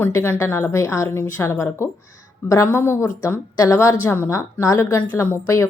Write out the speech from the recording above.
1:46 వరకు. బ్రహ్మ ముహూర్తం తెల్లవారుజామున 4:31.